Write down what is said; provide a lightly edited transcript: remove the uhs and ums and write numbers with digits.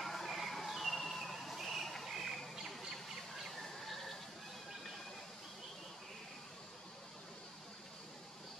(no speech)